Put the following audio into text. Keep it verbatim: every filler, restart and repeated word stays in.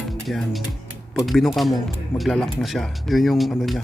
Yan. Pag binuka mo, maglalak na siya. Yun yung ano niya.